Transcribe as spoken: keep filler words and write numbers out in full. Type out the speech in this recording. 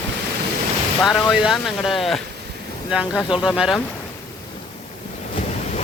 பாருங்க, இதான் எங்களோட இந்த அங்கா சொல்கிற மரம்.